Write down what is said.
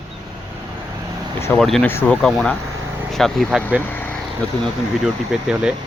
সবার জন্য শুভকামনা, সাথেই থাকবেন। নতুন নতুন ভিডিওটি পেতে হলে।